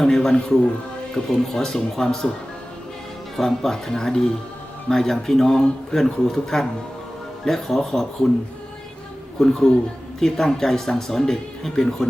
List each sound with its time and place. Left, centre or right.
0.0 s speech: centre
3.3 s speech: centre
9.4 s speech: centre